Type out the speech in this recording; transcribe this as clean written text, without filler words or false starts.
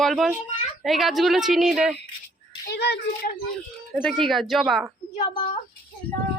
বল বল, এই গাছগুলো চিনি দে। এটা কি গাছ? জবা। জবা।